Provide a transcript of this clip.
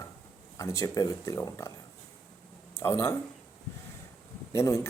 అని చెప్పే వ్యక్తిగా ఉండాలి. అవునా? నేను ఇంకా.